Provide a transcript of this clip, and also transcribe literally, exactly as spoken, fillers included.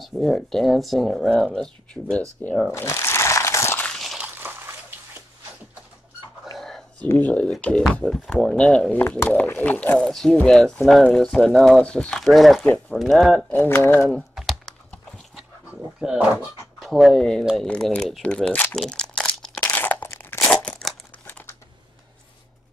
We are dancing around Mister Trubisky, aren't we? It's usually the case with Fournette. We usually get like eight L S U guys. Tonight we just said, no, let's just straight up get Fournette, and then we'll kind of play that you're gonna get Trubisky.